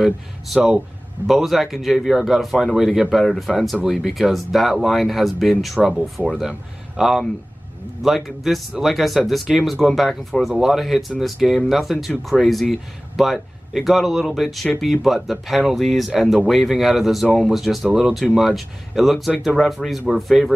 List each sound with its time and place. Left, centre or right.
1.2 s speech: centre
17.8 s speech: centre